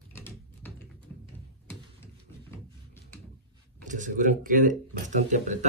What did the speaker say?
Se aseguran que quede bastante apretado.